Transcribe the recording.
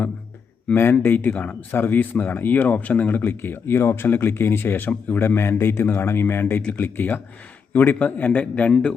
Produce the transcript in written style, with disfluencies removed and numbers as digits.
Mandate കാണാം, service എന്ന് കാണാം. ഈ ഒരു ഓപ്ഷൻ നിങ്ങൾ ക്ലിക്ക് ചെയ്യുക. ഈ ഒരു ഓപ്ഷനിൽ ക്ലിക്ക് ചെയ്തതിന് ശേഷം ഇവിടെ മാൻഡേറ്റ് എന്ന് കാണാം. ഈ മാൻഡേറ്റിൽ ക്ലിക്ക് ചെയ്യുക. ഇവിടെ ഇപ്പോൾ എന്റെ രണ്ട്